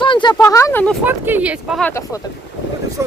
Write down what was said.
Сонце погано, але фотки є, багато фоток.